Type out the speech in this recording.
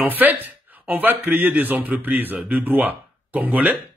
En fait, on va créer des entreprises de droit congolais.